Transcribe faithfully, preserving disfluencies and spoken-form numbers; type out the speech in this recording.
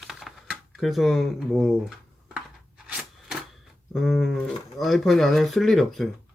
그래서 뭐 어, 아이폰이 안에 쓸 일이 없어요.